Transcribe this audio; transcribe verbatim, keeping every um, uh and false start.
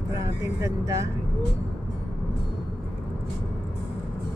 Grabe, ang ganda.